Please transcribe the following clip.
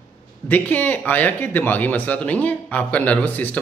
देखें आया कि दिमागी मसला तो नहीं है, आपका नर्वस सिस्टम।